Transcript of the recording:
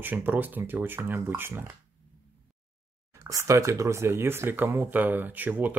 Очень простенький, очень обычный. Кстати, друзья, если кому-то чего-то